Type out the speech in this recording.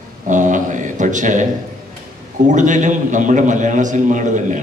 പക്ഷേ കൂടുതലും നമ്മുടെ മലയാള സിനിമകൾ തന്നെയാണ്.